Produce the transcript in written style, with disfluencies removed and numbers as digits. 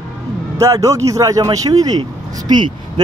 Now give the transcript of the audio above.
دا ډوګیز را جمع شوي دي، سپي.